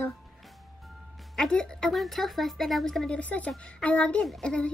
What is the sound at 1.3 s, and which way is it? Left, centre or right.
A woman's voice, centre.